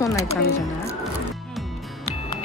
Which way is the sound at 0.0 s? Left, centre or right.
Centre.